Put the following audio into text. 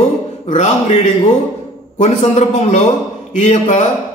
wrong reading, కొన్ని సందర్భంలో ఈ యొక్క